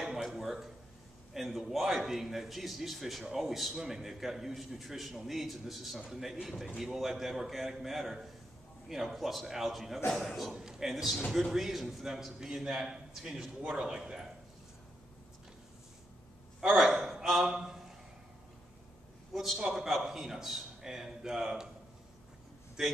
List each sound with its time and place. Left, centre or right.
0.0 s a sound: centre
1.3 s a man's voice: centre
13.6 s speech: right
16.7 s a man's voice: centre
17.5 s a sound: centre
19.3 s a man's voice: centre